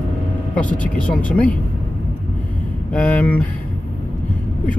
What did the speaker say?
Pass the tickets on to me. Which